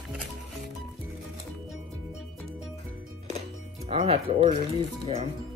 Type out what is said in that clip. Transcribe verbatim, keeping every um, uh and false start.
I'll have to order these again.